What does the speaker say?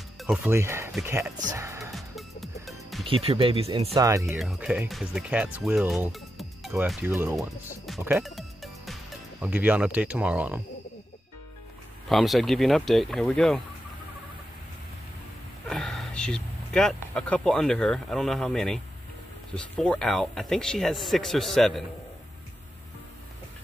Hopefully the cats. You keep your babies inside here, okay? Because the cats will go after your little ones, okay? I'll give you an update tomorrow on them. Promised I'd give you an update. Here we go. She's got a couple under her. I don't know how many. There's 4 out. I think she has 6 or 7.